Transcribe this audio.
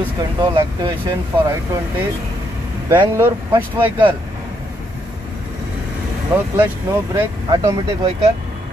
Control activation for i20, Bangalore first vehicle. No clutch, no brake, automatic vehicle.